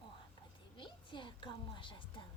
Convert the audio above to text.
О, подивіться, яка Маша стала.